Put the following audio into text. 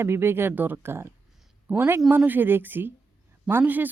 বিবেকের দরকার। অনেক মানুষই দেখছি মানুষের।